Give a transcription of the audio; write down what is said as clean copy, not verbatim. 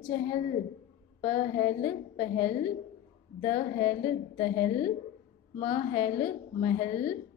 चहल, पहल पहल, दहल दहल, महल महल।